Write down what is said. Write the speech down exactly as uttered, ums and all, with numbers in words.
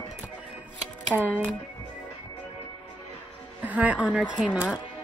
And High Honor came up.